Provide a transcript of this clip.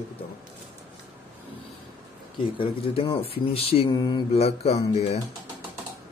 Aku tak. Okay, kalau kita tengok finishing belakang dia.